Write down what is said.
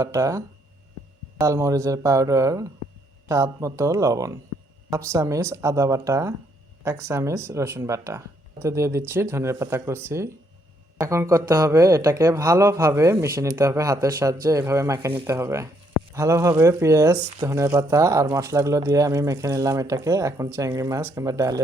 বাটা, লাল মরিচের পাউডার, স্বাদ মতো লবণ, হাফ চামচ আদা বাটা, 1 চামচ রসুন বাটা। দিয়ে দিচ্ছি ধনের পাতা কুচি। এখন করতে হবে এটাকে ভালোভাবে মিশিয়ে নিতে হবে, হাতের সাহায্যে এভাবে মেখে নিতে হবে। ভালোভাবে পেঁয়াজ, ধনের পাতা আর মশলাগুলো দিয়ে আমি মেখে নিলাম এটাকে। এখন চিংড়ি মাছ কিংবা ডালের।